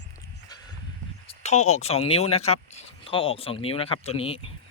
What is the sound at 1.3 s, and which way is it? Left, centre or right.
Speech, left.